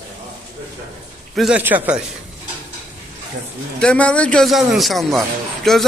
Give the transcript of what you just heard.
Bir də kəpək. Deməli, gözəl insanlar. Gözəl.